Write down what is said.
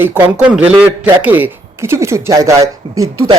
এই কঙ্কন রেলওয়ের ট্র্যাকে কিছু কিছু জায়গায় বিদ্যুৎ।